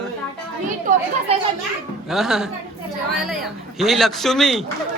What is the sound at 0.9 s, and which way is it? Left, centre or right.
Speech, right.